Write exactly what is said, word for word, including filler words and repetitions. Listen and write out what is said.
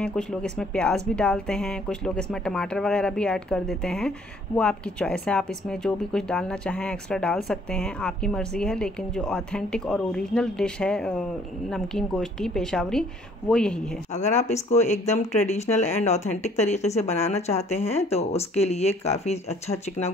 कुछ लोग इसमें प्याज भी डालते हैं, कुछ लोग इसमें टमाटर वगैरह भी ऐड कर देते हैं, वो आपकी चॉइस है। आप इसमें जो भी कुछ डालना चाहें एक्स्ट्रा डाल सकते हैं, आपकी मर्ज़ी है। लेकिन जो ऑथेंटिक और ओरिजिनल डिश है नमकीन गोश्त की पेशावरी, वो यही है। अगर आप इसको एकदम traditional and authentic तरीके से बनाना चाहते हैं तो उसके लिए काफ़ी अच्छा चिकना।